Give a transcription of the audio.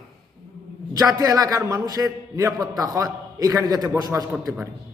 যাতে এলাকার মানুষের নিরাপত্তা হয়, এখানে যাতে বসবাস করতে পারে।